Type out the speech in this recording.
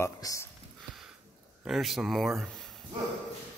There's some more.